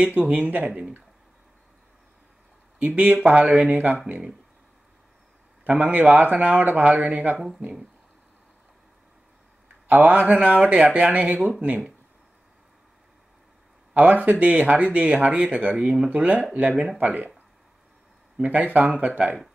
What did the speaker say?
හේතු හින්දා හැදෙන එක. ඉබේ පහළ වෙන එකක් නෙමෙයි. තමන්ගේ වාසනාවට පහළ වෙන එකකුත් නෙමෙයි. අවාසනාවට යට යන එකකුත් නෙමෙයි. අවශ්‍ය දේ හරි දේ හරියට කිරීම තුළ ලැබෙන ඵලයක්. මේකයි සංකතයි.